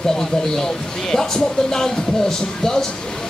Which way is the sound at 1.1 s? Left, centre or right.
Centre.